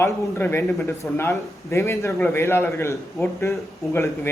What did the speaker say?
ஊன்ற வேண்டும் என்று சொன்னால் தேவேந்திரகுல வேளாளர்கள் ஓட்டு உங்களுக்கு.